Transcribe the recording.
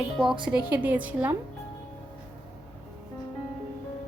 Box রেখে দিয়েছিলাম।